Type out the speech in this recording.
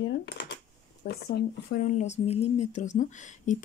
¿Vieron? Pues fueron los milímetros, ¿no? Y